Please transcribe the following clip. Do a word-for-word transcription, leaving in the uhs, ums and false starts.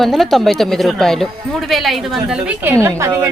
వందల తొంభై తొమ్మిది రూపాయలు. మూడు వేల ఐదు వందలవి కేవలం పదిహేడు.